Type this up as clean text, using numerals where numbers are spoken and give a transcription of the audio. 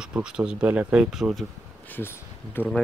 Užpurkštos bele kaip, žodžiu, šis durnai.